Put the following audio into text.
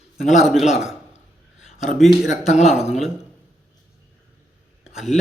നിങ്ങൾ അറബികളാണ്, അറബി രക്തങ്ങളാണോ നിങ്ങൾ? അല്ല.